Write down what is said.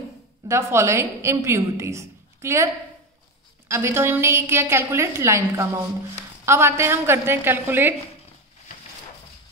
The following impurities. Clear? अभी तो हमने ये किया कैलकुलेट लाइम का अमाउंट। अब आते हैं हम करते हैं कैलकुलेट।